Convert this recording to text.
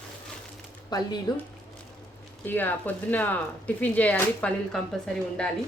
పల్లీలు. ఇక పొద్దున టిఫిన్ చేయాలి, పల్లీలు కంపల్సరీ ఉండాలి.